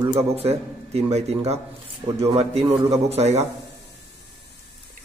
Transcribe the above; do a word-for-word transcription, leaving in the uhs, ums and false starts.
का बॉक्स है तीन बाई तीन का, और जो हमारे तीन मॉडल का बॉक्स आएगा।